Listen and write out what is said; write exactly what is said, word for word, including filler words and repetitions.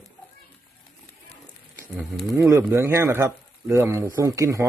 อื้อหือเริ่มเหลืองแห้งนะครับ เริ่มส่งกลิ่นหอม